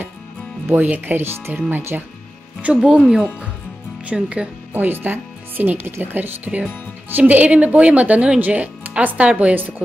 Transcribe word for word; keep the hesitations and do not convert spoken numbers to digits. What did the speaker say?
Boya karıştırmaca. Çubuğum yok çünkü o yüzden sineklikle karıştırıyorum. Şimdi evimi boyamadan önce astar boyası kullanıyorum.